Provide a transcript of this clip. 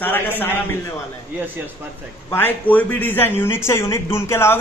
सारा का सारा मिलने वाला है। Yes, perfect. भाई कोई भी डिजाइन यूनिक से यूनिक ढूंढ के लाओगे।